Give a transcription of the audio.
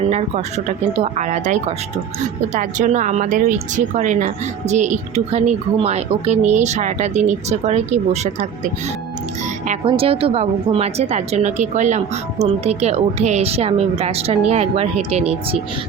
রান্নার কষ্টটা কিন্তু আলাদাই কষ্ট। তো তার জন্য আমাদেরও ইচ্ছে করে না যে একটুখানি ঘুমায়, ওকে নিয়েই সারাটা দিন ইচ্ছে করে কি বসে থাকতে। এখন যেহেতু বাবু ঘুমাচ্ছে, তার জন্য কী করলাম, ঘুম থেকে উঠে এসে আমি ব্রাশটা নিয়ে একবার হেঁটে নিচ্ছি।